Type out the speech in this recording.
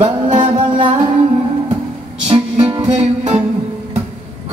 バラバラに散ってゆく。